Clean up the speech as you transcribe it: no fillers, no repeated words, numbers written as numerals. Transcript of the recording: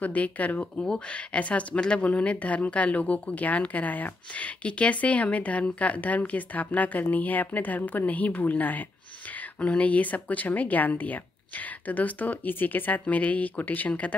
देखकर वो ऐसा मतलब उन्होंने धर्म का लोगों को ज्ञान कराया कि कैसे हमें धर्म की स्थापना करनी है, अपने धर्म को नहीं भूलना है। उन्होंने ये सब कुछ हमें ज्ञान दिया। तो दोस्तों, इसी के साथ मेरे ये कोटेशन ख़त्म।